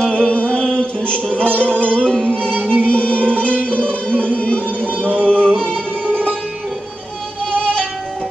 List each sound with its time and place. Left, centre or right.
0.1 s music: left
7.5 s music: left